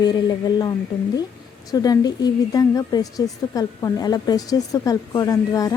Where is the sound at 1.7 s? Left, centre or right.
Centre.